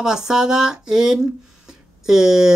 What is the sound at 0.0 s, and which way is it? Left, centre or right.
Speech, centre.